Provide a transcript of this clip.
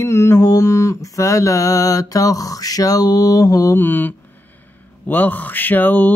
منهم فلا تخشوهم واخشون.